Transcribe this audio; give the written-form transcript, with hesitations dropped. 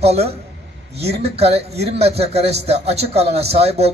Kapalı 20 metrekaresi de açık alana sahip.